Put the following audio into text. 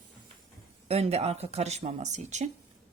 Ön ve arka karışmaması için.